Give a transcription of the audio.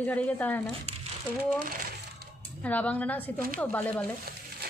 ᱜᱷᱟᱹᱲᱤ ᱜᱮ ᱛᱟᱦᱮᱱᱟ, ᱛᱚᱵᱩओ ᱨᱟᱵᱟᱝ ᱨᱮᱱᱟᱜ ᱥᱤᱛᱩᱝ ᱛᱚ ᱵᱟᱞᱮ ᱵᱟᱞᱮ᱾